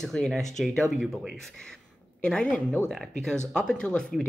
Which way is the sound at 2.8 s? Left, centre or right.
Centre.